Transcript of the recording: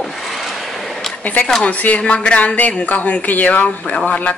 Este cajón sí es más grande, es un cajón que lleva, voy a bajar la